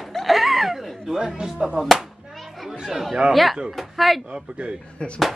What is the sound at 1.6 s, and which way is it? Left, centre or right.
Speech, centre.